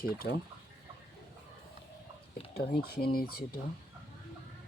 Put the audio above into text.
এটা একটাই খেয়ে নিয়েছি এটা।